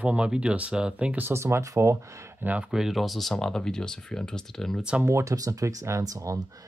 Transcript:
For my videos. Thank you so much for, and I've created also some other videos if you're interested in, with some more tips and tricks and so on.